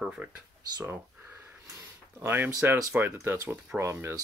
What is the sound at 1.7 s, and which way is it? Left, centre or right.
Speech, right.